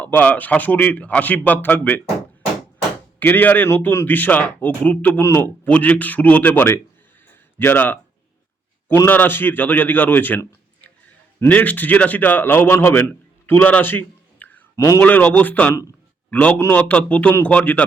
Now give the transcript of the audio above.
বা শাশুড়ির আশীর্বাদ থাকবে। কেরিয়ারে নতুন দিশা ও গুরুত্বপূর্ণ প্রজেক্ট শুরু হতে পারে যারা কন্যা রাশির জাতক জাতিকা রয়েছেন। নেক্সট যে রাশিটা লাভবান হবেন তুলা রাশি। মঙ্গলের অবস্থান লগ্ন অর্থাৎ প্রথম ঘর যেটা।